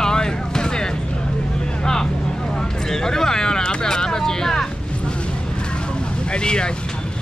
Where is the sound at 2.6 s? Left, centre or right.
Centre.